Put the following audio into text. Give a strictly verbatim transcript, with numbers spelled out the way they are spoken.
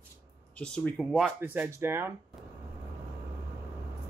just so we can wipe this edge down.